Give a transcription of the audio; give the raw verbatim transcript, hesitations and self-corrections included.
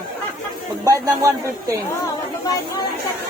Magbayad ng one fifty. Oo, magbabayad mo lang.